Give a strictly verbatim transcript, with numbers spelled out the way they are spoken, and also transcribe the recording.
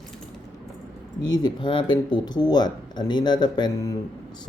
ยี่สิบห้าเป็นปู่ทวด อันนี้น่าจะเป็น